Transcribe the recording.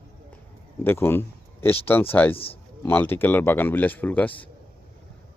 দেখুন, স্টান size multi colour বাগান বিলাস ফুল গাছ।